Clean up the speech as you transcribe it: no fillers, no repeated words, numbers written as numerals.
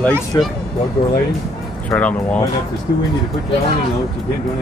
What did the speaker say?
Light strip, outdoor lighting. It's right on the wall. But if it's too windy to put your awning out, you can't do